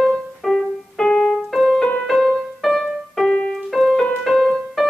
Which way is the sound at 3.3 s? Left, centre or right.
Centre.